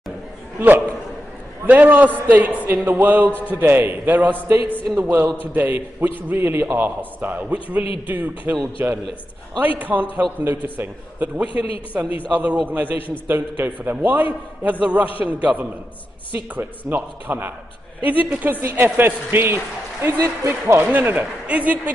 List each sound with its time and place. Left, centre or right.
0.6 s a man's voice: right
3.3 s a man's voice: left
3.5 s a man's voice: right